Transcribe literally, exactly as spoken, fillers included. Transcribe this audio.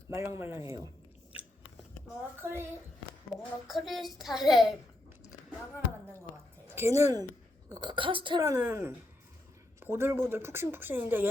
말랑말랑해요. 뭔가 크리 뭔가 크리스탈을 빵으로 만든 것 같아요. 걔는 그 카스테라는 보들보들 푹신푹신인데.